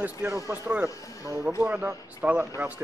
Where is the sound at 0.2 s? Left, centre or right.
Right.